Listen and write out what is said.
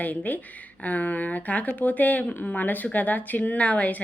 అయింది. కాకపోతే మనసు కదా, చిన్న వయసు.